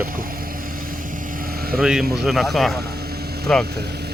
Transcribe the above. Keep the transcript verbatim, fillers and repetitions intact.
Риємо вже на К в тракторі.